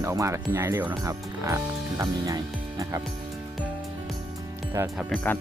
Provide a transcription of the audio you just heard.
ออกมาก็สิใหญ่เร็วนะครับถ้าลำใหญ่ๆนะครับ ถ้าเป็นการ